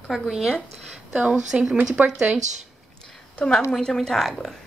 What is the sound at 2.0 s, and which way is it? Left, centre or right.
Speech, right.